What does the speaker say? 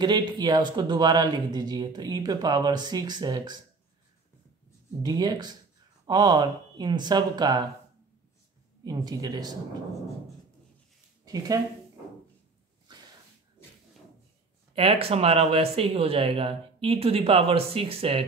Integrate किया उसको दोबारा लिख दीजिए, तो e पे power 6x dx और इन सब का इंटीग्रेशन, ठीक है। X हमारा वैसे ही हो जाएगा, e to the power 6x।